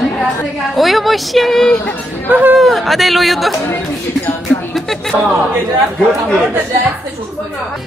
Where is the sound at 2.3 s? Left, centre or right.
Right.